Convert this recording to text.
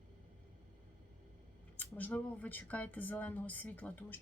Можливо, ви чекаєте зеленого світла, тому що.